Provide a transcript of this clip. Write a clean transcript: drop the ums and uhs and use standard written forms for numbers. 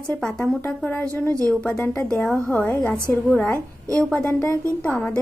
গাছের পাতা মোটা করার জন্য যে উপাদানটা দেওয়া হয় গাছের গোড়ায়, এই উপাদানটা কিন্তু আমাদের